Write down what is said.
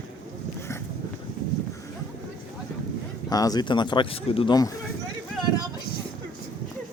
А звідти на Краківську додому.